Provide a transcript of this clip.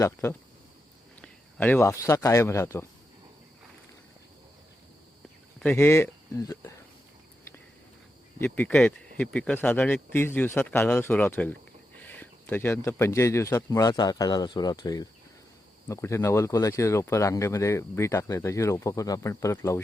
लागतं आणि वापसा कायम राहतो. तर हे जे पिकं आहेत, हे पिकं साधारण एक 30 दिवसात काढायला सुरुवात होईल. त्याच्यानंतर 45 दिवसात मुळा काढायला सुरुवात होईल. मग कुठे नवलकोलाची रोपं रांगेमध्ये बी टाकले, त्याची रोपं करून आपण परत लावू.